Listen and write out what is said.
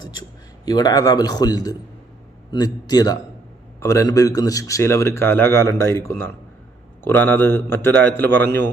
ഇവിടെ അദാബുൽ ഖുൽദ്, നിത്യത, അവരനുഭവിക്കുന്ന ശിക്ഷയിൽ അവർ കാലാകാലം ഉണ്ടായിരിക്കുന്നതാണ്. ഖുർആൻ അത് മറ്റൊരായത്തിൽ പറഞ്ഞു.